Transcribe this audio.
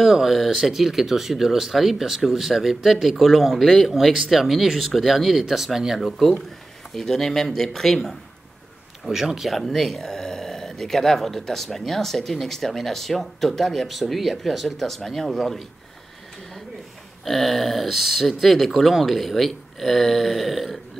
Cette île qui est au sud de l'Australie, parce que vous le savez peut-être, les colons anglais ont exterminé jusqu'au dernier des Tasmaniens locaux. Ils donnaient même des primes aux gens qui ramenaient des cadavres de Tasmaniens. Ça a été une extermination totale et absolue. Il n'y a plus un seul Tasmanien aujourd'hui. C'était les colons anglais, oui.